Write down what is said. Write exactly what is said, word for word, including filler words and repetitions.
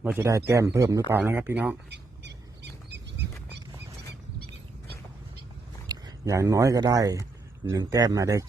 ว่าจะได้แต้มเพิ่มหรือเปล่านะครับ พี่น้อง อย่างน้อยก็ได้หนึ่งแต้มมาได้